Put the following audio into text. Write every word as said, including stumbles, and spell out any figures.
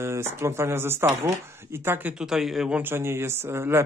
splątania zestawu i takie tutaj łączenie jest lepsze.